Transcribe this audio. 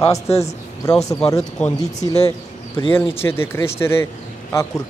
Astăzi vreau să vă arăt condițiile prielnice de creștere a curcanilor.